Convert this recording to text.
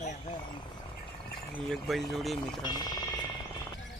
ही एक बैलजोडी आहे मित्रांनो.